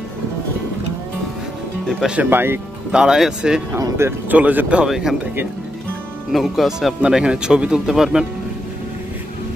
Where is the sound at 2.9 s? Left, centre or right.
Centre.